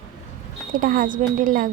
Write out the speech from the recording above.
এটা হাজব্যান্ডের লাগবে।